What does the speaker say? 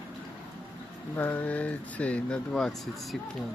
На 20 секунд.